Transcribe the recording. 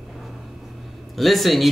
Listen, you